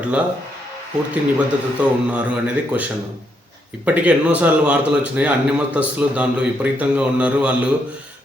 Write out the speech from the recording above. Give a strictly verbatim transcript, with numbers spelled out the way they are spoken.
పట్ల పూర్తి నిబద్ధతతో ఉన్నారు అనేది క్వశ్చన్. ఇప్పటికే ఎన్నోసార్లు వార్తలు వచ్చినాయి, అన్యమతస్తులు దాంట్లో విపరీతంగా ఉన్నారు వాళ్ళు.